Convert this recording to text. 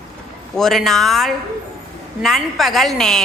ஒரு நாள் நண்பகல்.